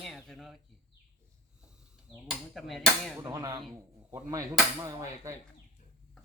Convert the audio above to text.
แง่ซะเนาะจี เอาลูกมันจะแม่ได้แง่ พุทธหัวหน้า ขนไม้ทุกหลังมาไว้ใกล้